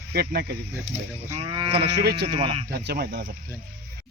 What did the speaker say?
पेटनाक्याची. पेटनाक्यापासून. चला, शुभेच्छा तुम्हाला आजच्या मैदानासाठी. Thank you.